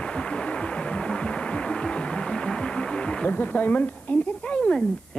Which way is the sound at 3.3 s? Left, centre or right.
Left.